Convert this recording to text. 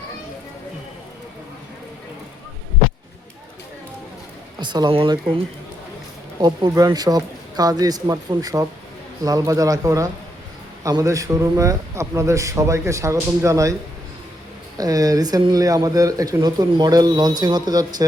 আসসালামু আলাইকুম। Oppo brand shop, Kazi smartphone shop, Lalbazar, Akhaura. আমাদের শোরুমে আপনাদের সবাইকে স্বাগতম জানাই। রিসেন্টলি আমাদের একটি নতুন মডেল লঞ্চিং হতে যাচ্ছে।